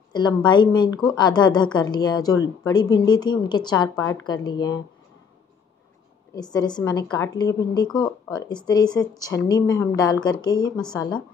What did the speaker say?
लंबाई में इनको आधा आधा कर लिया है। जो बड़ी भिंडी थी उनके 4 पार्ट कर लिए हैं। इस तरह से मैंने काट लिए भिंडी को और इस तरह से छन्नी में हम डाल करके ये मसाला।